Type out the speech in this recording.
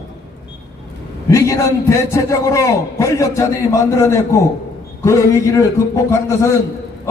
위기는 대체적으로 권력자들이 만들어냈고 그 위기를 극복하는 것은